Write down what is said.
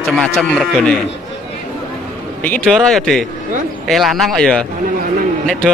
Macem-macem regane. Iki doro ya, De? Lanang kok ya? Lanang-lanang. Nek.